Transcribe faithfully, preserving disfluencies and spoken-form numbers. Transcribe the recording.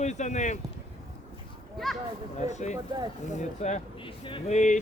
За ним. Перший. Умница. Вище.